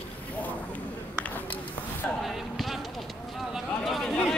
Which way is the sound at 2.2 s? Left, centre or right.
Centre.